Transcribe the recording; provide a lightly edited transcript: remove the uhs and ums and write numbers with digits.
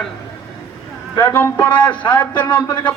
বেগমপাড়ায় সাহেবদের নাম তালিকা।